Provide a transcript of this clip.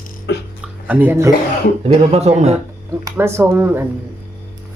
อันนี้ทะเบียนรถมาส่งเนี่ย มาส่งอัน